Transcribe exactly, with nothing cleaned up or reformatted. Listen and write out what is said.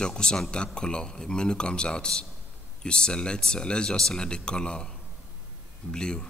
Your cursor on tap color, a menu comes out. You select, uh, let's just select the color blue.